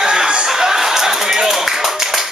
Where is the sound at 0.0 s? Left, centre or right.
Right.